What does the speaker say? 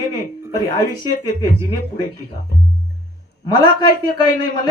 परी आयुष्य ते ते जिने पुढे की का. मला काय ते काही नाही. मला.